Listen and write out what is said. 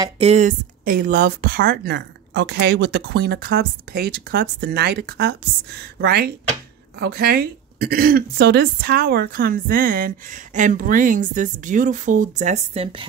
That is a love partner, okay, with the Queen of Cups, the Page of Cups, the Knight of Cups, right? Okay. So this Tower comes in and brings this beautiful destined